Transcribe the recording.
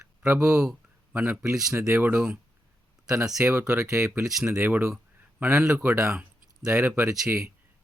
ప్రభు మనం పిలిచిన దేవుడు, తన సేవ కొరకే పిలిచిన దేవుడు మనల్ని కూడా ధైర్యపరిచి.